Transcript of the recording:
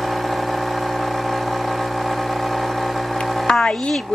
Aí,